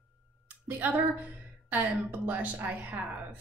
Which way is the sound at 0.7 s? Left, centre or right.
Right.